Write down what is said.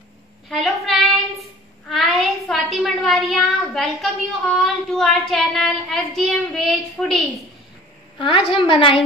Hello friends, I Swati Mandwaria welcome you all to our channel SDM Veg Foodies. आज हम बनाएंगे।